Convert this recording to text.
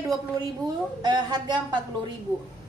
20.000, harga 40.000.